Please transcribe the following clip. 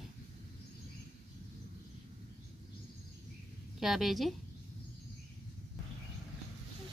Cabbage.